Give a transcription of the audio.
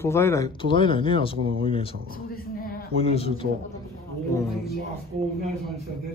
途絶えないね、あそこのお稲荷さんは。そうですね。お祈りすると。うん。あそこお稲荷さんしたら。